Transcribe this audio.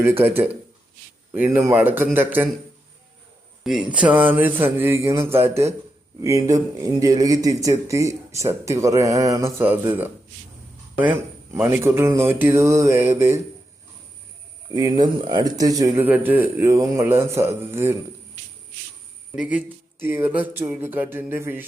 ചുഴലിക്കാറ്റ് വീണ്ടും വടക്കൻ തെക്കൻ ദിശ സഞ്ചരിക്കുന്ന കാറ്റ് വീണ്ടും ഇന്ത്യയിലേക്ക് തിരിച്ചെത്തി ശക്തി കുറയാനാണ് സാധ്യത. സമയം മണിക്കൂറിൽ 120 വേഗതയിൽ വീണ്ടും അടുത്ത ചുഴലിക്കാറ്റ് രൂപം കൊള്ളാൻ സാധ്യതയുണ്ട്. ഇന്ത്യക്ക് തീവ്ര ചുഴലിക്കാറ്റിന്റെ ഭീഷണി.